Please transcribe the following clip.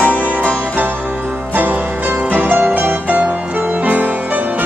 (no speech)